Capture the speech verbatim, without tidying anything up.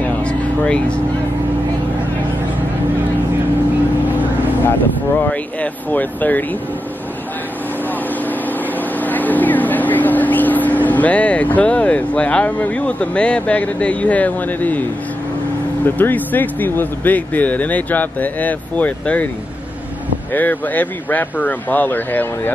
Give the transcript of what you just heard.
Now it's crazy. Got the Ferrari F four thirty. Man, cuz, like I remember you was the man back in the day, you had one of these. The three sixty was a big deal. Then they dropped the F four thirty. Everybody, every rapper and baller had one of these.